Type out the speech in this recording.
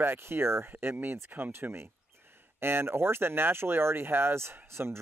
Back here, it means come to me. And a horse that naturally already has some